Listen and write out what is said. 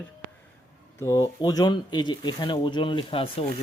তো ওজন, এই যে এখানে ওজন লেখা আছে, ওজন।